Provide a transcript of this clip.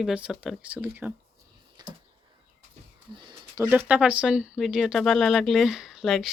তার কিছু দেখা। তো দেখতা পারছইন, ভিডিওটা ভালা লাগলে লাইক।